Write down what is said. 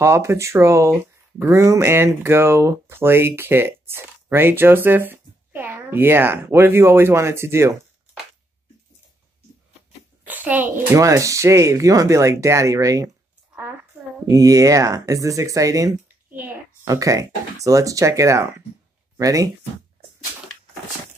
Paw Patrol Groom and Go Play Kit. Right, Joseph? Yeah. Yeah. What have you always wanted to do? Shave. You want to shave. You want to be like Daddy, right? Uh-huh. Yeah. Is this exciting? Yeah. Okay. So let's check it out. Ready?